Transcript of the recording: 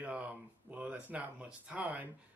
Well, that's not much time.